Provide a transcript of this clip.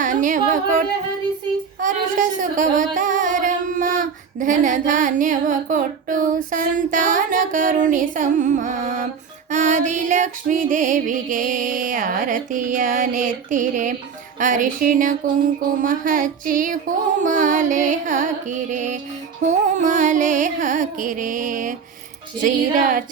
ಧಾನ್ಯವ ಕೊಟ್ಟು ಹರಿಸಿ ಹರುಷ ಸುಖವತಾರಮ್ಮ. ಧನ ಧಾನ್ಯವ ಕೊಟ್ಟು ಸಂತಾನ ಕರುಣಿಸಮ್ಮ. ಆದಿಲಕ್ಷ್ಮೀ ದೇವಿಗೆ ಆರತಿಯ ನೆತ್ತಿರೆ, ಅರಿಶಿಣ ಕುಂಕುಮ ಹಚ್ಚಿ ಹೂಮಾಲೆ ಹಾಕಿರೆ, ಹೂಮಾಲೆ ಹಾಕಿರೆ. ಶ್ರೀರಾಜ.